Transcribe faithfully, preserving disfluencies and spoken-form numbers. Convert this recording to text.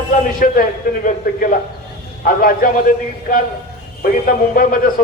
निषेध आहे त्यांनी व्यक्त केला. आज राज्यामध्ये देखील काल बघितलं, मुंबईमध्ये.